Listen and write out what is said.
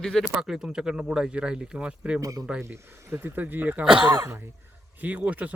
जरी पाकळी तुमच्याकडनं बुडायची राहिली किंवा स्प्रेमधून राहिली तर तिथं जी काम करत नाही. ही गोष्ट.